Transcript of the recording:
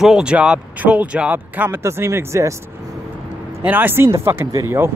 Troll job, troll job, comment doesn't even exist. And I seen the fucking video.